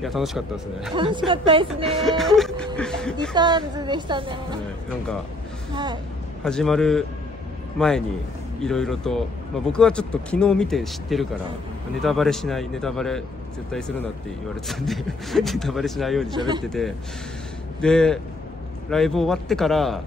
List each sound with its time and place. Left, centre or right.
0.0 s speech: centre
0.9 s a woman's voice: centre
1.9 s speech: centre
3.3 s a woman's voice: centre
6.4 s speech: centre
16.3 s a woman's voice: centre
16.6 s speech: centre